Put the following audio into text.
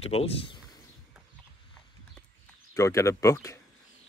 Go get a book.